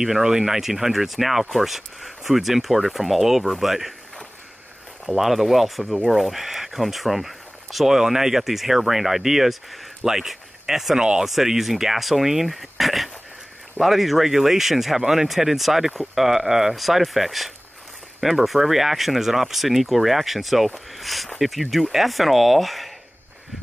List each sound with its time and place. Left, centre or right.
0.0 s speech: centre
5.0 s speech: centre
11.0 s speech: centre
11.2 s speech: centre